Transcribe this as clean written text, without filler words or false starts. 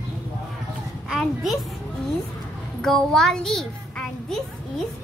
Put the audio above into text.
And this is guava leaf. And this is